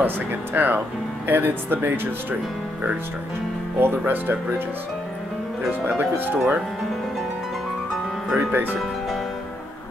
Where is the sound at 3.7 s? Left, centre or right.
Right.